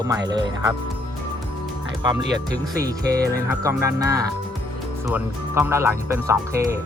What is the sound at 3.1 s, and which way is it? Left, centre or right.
Speech, right.